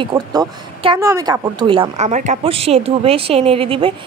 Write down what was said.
করতো, কেন আমি কাপড় ধুইলাম, আমার কাপড় সে ধুবে, সে নেড়ে দিবে।